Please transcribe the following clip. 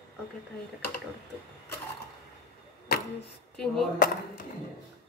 Okay, തൈരൊക്കെ ഇട്ട് കൊടുത്തു. Just ഇനി.